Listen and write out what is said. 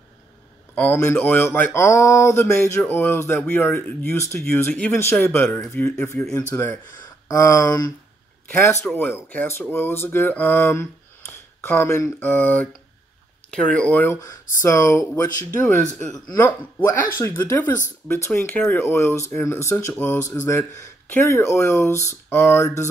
Almond oil, like all the major oils that we are used to using, even shea butter if you're into that. Castor oil. Castor oil is a good common carrier oil. So what you do is not well. Actually, the difference between carrier oils and essential oils is that carrier oils are